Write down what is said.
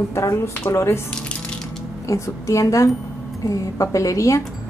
Encontrar los colores en su tienda, papelería.